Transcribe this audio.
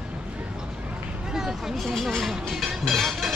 진짜 감이 장난 아니야.